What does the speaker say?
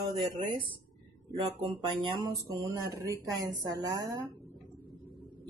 De res. Lo acompañamos con una rica ensalada.